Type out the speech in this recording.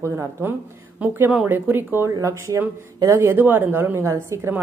போதுன்னு அர்த்தம். முக்கியமாக உங்களுடைய குறிக்கோள், லட்சியம் ஏதாவது எதுவாக இருந்தாலும் நீங்கள் அதை சீக்கிரமாக.